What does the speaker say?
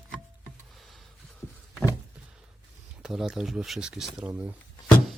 To lata już we wszystkie strony.